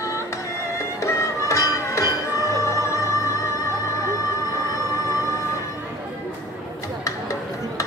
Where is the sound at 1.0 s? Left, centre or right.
Left.